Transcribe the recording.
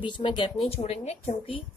बीच में गैप नहीं छोड़ेंगे क्योंकि